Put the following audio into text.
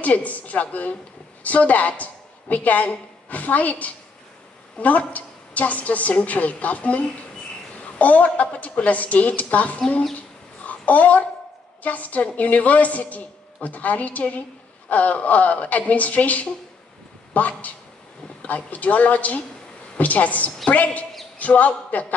Struggle so that we can fight not just a central government or a particular state government or just an university authoritarian administration, but an ideology which has spread throughout the